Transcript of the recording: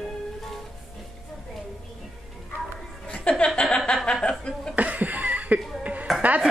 That's